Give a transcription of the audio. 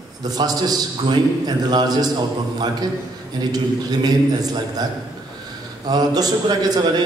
The fastest growing and the largest outbound market, and it will remain as like that. दोस्रो कुरा के छ भने।